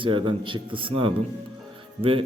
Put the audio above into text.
Bilgisayardan çıktısını alın ve